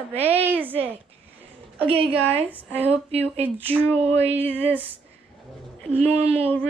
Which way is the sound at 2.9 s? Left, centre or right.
Right.